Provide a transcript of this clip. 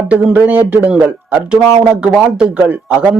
ஆற்றுகின்றேன், ஏற்றிடுங்கள். அர்ஜுனா, உனக்கு வாழ்த்துக்கள்.